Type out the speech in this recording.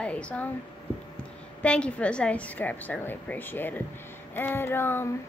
Guys, thank you for the 70 subscribers. I really appreciate it. And,